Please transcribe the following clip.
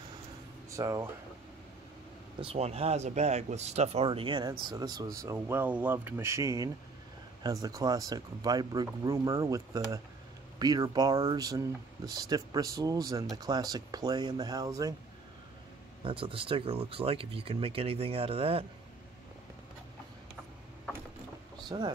So this one has a bag with stuff already in it, so this was a well-loved machine. Has the classic Vibragroomer with the beater bars and the stiff bristles and the classic play in the housing. That's what the sticker looks like, if you can make anything out of that. So